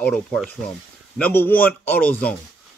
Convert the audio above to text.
Auto parts from. Number one, AutoZone.